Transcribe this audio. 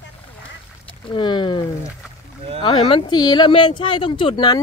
เอาให้มันทีแล้วแม่นใช่ตรงจุดนั้น